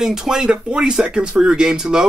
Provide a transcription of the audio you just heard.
20 to 40 seconds for your game to load.